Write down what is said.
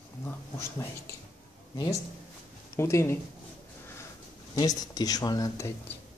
Na, most melyik? Nézd! Houdini! Nézd, itt is van lent egy.